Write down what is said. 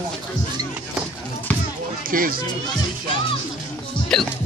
Kids.